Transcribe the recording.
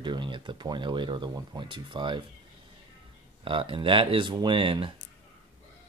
Doing it the 0.08 or the 1.25. And that is when